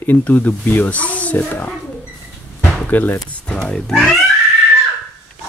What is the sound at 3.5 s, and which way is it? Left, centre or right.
Speech, centre.